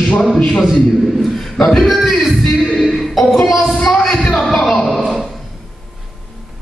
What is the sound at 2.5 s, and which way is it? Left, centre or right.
Music, centre.